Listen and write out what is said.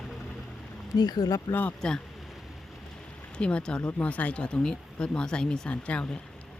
นี่คือรอบๆจ้ะ ที่มาจอดรถมอไซค์จอดตรงนี้ รถมอไซค์มีศาลเจ้าด้วย